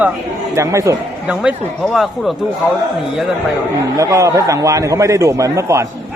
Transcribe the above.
ยังไม่สุด ยังไม่สุดเพราะว่าคู่ต่อสู้เขาหนีเยอะเกินไปหน่อย แล้วก็เพชรสังวานเนี่ยเขาไม่ได้ดุเหมือนเมื่อก่อน